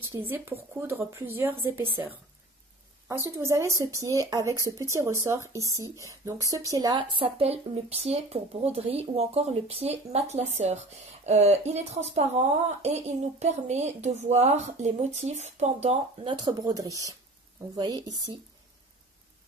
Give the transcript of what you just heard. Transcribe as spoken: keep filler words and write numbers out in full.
Utilisé pour coudre plusieurs épaisseurs. Ensuite, vous avez ce pied avec ce petit ressort ici. Donc ce pied-là s'appelle le pied pour broderie ou encore le pied matelasseur. Euh, il est transparent et il nous permet de voir les motifs pendant notre broderie. Donc, vous voyez ici.